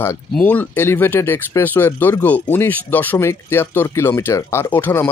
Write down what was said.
মূল এলিভেটেড এক্সপ্রেসওয়ের দৈর্ঘ্য 19.73 কিলোমিটার আর ওঠানামা।